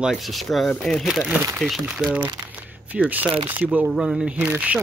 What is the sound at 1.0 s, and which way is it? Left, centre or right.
Speech, centre.